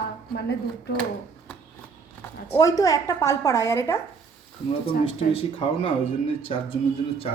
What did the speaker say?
মানে দুটো। ওই তো একটা পালপাড়ায়, আর এটা তোমরা তো মিষ্টি বেশি খাও না, ওই জন্য চারজনের জন্য চার।